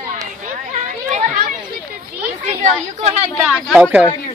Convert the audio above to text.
You go ahead back. Okay.